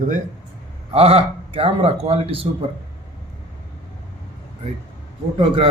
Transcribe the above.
இருக்குது. ஆஹா, camera quality super. Right, photograph.